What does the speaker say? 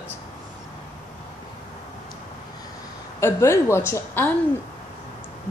A birdwatcher.